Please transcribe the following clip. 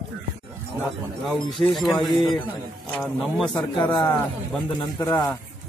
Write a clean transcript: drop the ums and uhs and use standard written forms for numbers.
ನಾವು ವಿಶೇಷವಾಗಿ ನಮ್ಮ ಸರ್ಕಾರ ಬಂದ ನಂತರ.